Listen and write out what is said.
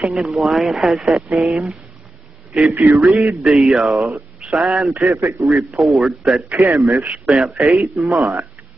And why it has that name? If you read the scientific report that chemists spent 8 months